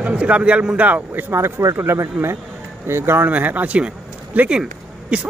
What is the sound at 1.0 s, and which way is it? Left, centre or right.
Speech, right.